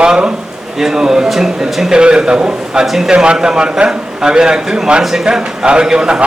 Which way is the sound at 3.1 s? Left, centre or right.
Centre.